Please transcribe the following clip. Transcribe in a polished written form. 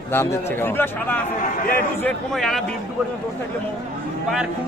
দাম দিচ্ছে কেমন? সাদা আছে, A to Z কোনো এরা বিন্দু পরিমাণ দোষ থাকলে পায়ের।